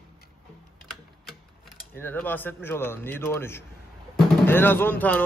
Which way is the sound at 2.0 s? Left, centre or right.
Centre.